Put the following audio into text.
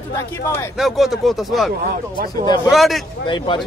Daqui, Baué. Não, conta, conta, suave. Brother.